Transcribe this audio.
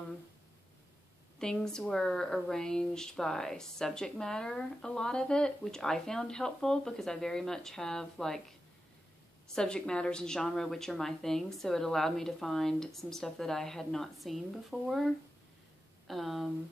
Things were arranged by subject matter, a lot of it, which I found helpful because I very much have like subject matters and genre, which are my thing. So it allowed me to find some stuff that I had not seen before.